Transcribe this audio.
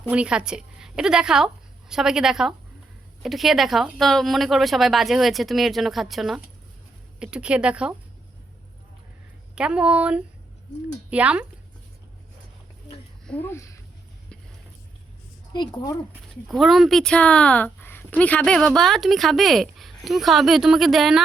উনি খাচ্ছে, একটু দেখাও সবাইকে, দেখাও, একটু খেয়ে দেখাও। তো মনে করবে সবাই বাজে হয়েছে, তুমি এর জন্য খাচ্ছ না। একটু খেয়ে দেখাও কেমন। ইয়াম। এই গরম। গরম পিঠা তুমি খাবে বাবা? তুমি খাবে? তুমি খাবে? তোমাকে দেয় না।